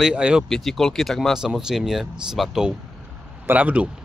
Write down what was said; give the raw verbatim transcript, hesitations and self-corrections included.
A jeho pětikolky, tak má samozřejmě svatou pravdu.